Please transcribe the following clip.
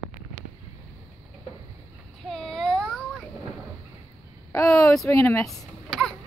Two. Oh, swing and a miss.